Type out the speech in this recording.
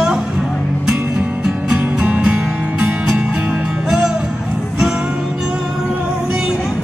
Oh, thunder only.